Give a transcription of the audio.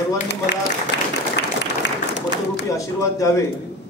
सर्वांनी मला मतरूपी आशीर्वाद द्यावे.